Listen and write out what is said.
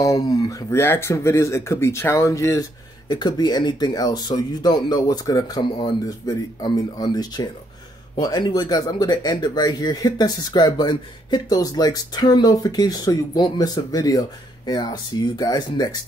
reaction videos. It could be challenges. It could be anything else. So you don't know what's going to come on this video. I mean, on this channel. Well, anyway, guys, I'm going to end it right here. Hit that subscribe button. Hit those likes. Turn notifications so you won't miss a video. And I'll see you guys next time.